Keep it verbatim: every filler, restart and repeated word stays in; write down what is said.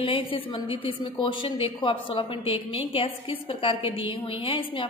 से संबंधित इसमें क्वेश्चन देखो आप सोलह पॉइंट एक में कैस किस प्रकार के दिए हुए हैं। इसमें।